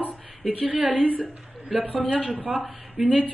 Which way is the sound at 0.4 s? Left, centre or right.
Right.